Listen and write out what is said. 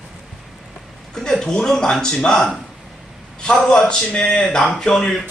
근데 돈은 많지만 하루아침에 남편.